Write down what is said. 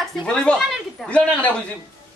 বিপদ অইবো। চিল্লানির কিতা? দিলাও না কেনে কইছি।